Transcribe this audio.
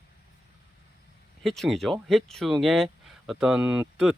해충이죠. 해충의 어떤 뜻.